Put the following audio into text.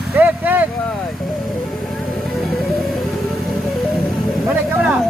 Take, take. Rolling camera.